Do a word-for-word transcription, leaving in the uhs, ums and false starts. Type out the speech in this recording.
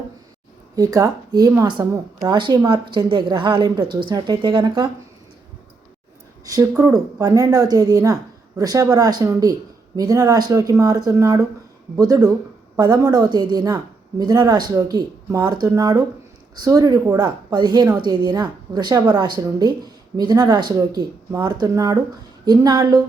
ఇక ఈ మాసము రాశి మార్పు చెందే గ్రహాలేమిటో చూసినట్లయితే గనక శుక్రుడు పన్నెండవ తేదీన వృషభ రాశి నుండి మిథున రాశిలోకి మారుతున్నాడు. బుధుడు పదమూడవ తేదీన మిథున రాశిలోకి మారుతున్నాడు. సూర్యుడు కూడా పదిహేనవ తేదీన వృషభ రాశి నుండి మిథున రాశిలోకి మారుతున్నాడు. ఇన్నాళ్ళు.